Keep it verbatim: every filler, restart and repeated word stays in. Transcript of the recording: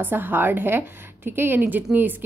सा हार्ड है, ठीक है, यानी जितनी इसकी।